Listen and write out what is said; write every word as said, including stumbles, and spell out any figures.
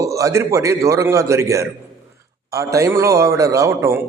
అదిరిపడి దూరంగా జరిగారు. ఆ టైంలో ఆవిడ రావటం.